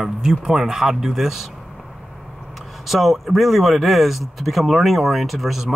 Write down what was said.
Viewpoint on how to do this. So really what it is, to become learning oriented versus